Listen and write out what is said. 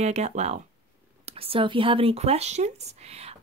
Getwell. So if you have any questions,